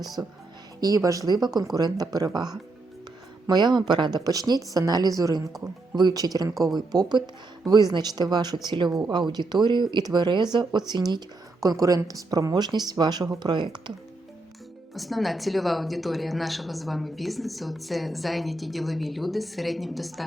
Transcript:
І важлива конкурентна перевага. Моя вам порада: почніть з аналізу ринку, вивчіть ринковий попит, визначте вашу цільову аудиторію і тверезо оцініть конкурентоспроможність вашого проєкту. Основна цільова аудиторія нашого з вами бізнесу – це зайняті ділові люди з середнім достатком.